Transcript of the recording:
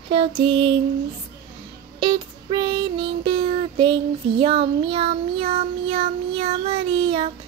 Buildings. It's raining buildings. Yum, yum, yum, yum, yummity yum.